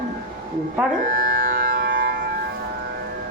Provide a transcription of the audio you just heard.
పాడు.